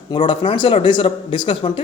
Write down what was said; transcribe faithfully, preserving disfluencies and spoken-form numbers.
உங்களோட financial அட்வைசரை discuss பண்ணிட்டு.